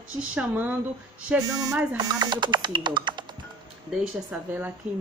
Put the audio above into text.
Te chamando, chegando o mais rápido possível. Deixa essa vela queimar.